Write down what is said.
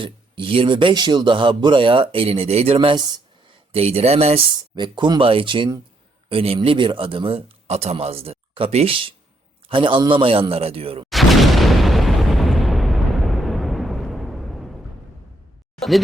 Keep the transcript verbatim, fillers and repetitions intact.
yirmi beş yıl daha buraya elini değdirmez, değdiremez ve Kumba için önemli bir adımı atamazdı. Kapış? Hani anlamayanlara diyorum. Ne?